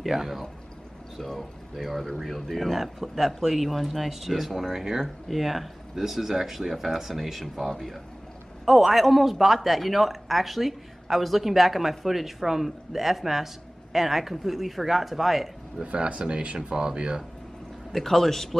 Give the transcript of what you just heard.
Yeah. You know, so they are the real deal. And that platy one's nice too. This one right here? Yeah. This is actually a Fascination Favia. Oh, I almost bought that. You know, actually, I was looking back at my footage from the FMAS and I completely forgot to buy it. The Fascination Favia. The colors split.